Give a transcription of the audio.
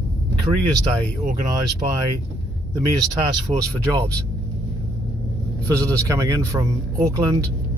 Careers Day organised by the Mayor's Task Force for Jobs. Visitors coming in from Auckland.